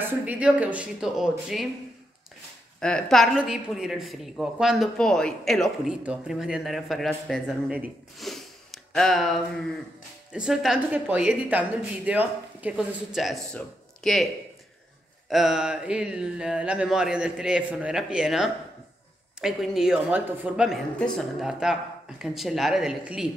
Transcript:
Sul video che è uscito oggi parlo di pulire il frigo, quando poi, e l'ho pulito prima di andare a fare la spesa lunedì, soltanto che poi editando il video, che cosa è successo? Che la memoria del telefono era piena e quindi io molto furbamente sono andata a cancellare delle clip.